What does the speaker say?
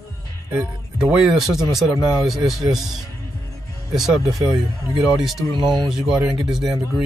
The way the system is set up now is it's set up to fail you. You get all these student loans, you go out here and get this damn degree.